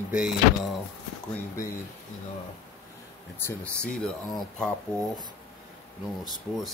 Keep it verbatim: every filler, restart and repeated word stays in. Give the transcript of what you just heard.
Bay and uh, Green Bay and uh, in Tennessee to um pop off. You know, sports.